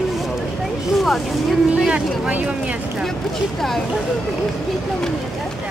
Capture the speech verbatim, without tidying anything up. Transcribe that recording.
Ну ладно, мне Нет, мое место. Я почитаю. Ты будешь сидеть на мне, да?